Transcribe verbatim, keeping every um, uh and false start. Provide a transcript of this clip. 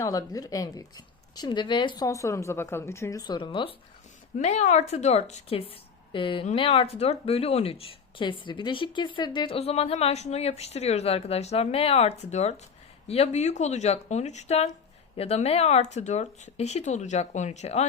Alabilir en büyük. Şimdi ve son sorumuza bakalım. Üçüncü sorumuz. M artı dört kes, e, M artı dört bölü on üç kesri bileşik kesirdir. O zaman hemen şunu yapıştırıyoruz arkadaşlar. M artı dört ya büyük olacak on üçten ya da M artı dört eşit olacak on üçe.